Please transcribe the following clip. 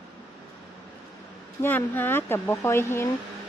ยามหาก็บ่ค่อยเห็น